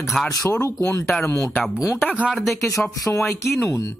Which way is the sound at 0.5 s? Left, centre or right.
Left.